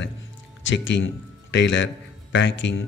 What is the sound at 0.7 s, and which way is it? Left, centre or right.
A man's voice, left.